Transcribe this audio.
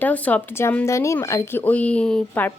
এটাও সফট জামদানি আর কি, ওই।